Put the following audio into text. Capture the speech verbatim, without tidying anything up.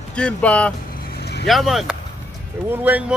Tin ba. Yeah man. Wun weng.